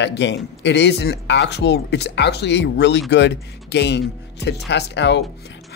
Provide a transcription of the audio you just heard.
Game. It is it's actually a really good game to test out.